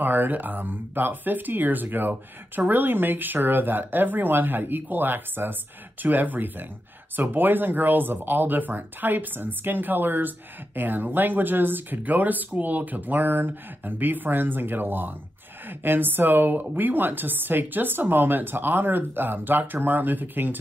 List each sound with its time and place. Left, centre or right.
0.0 s speech: right